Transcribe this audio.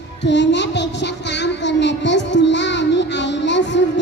खेळण्यापेक्षा काम करण्यातच तुला आणि आईला सुख.